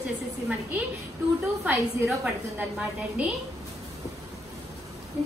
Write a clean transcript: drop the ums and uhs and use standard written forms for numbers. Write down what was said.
వచ్చేసి మనకి 2250 పడుతుంది అనమాట అండి.